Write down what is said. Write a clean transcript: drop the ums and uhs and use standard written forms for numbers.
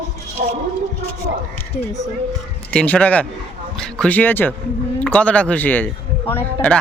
300 টাকা। খুশি হয়েছো? কতটা খুশি হয়েছে? অনেকটা। এটা।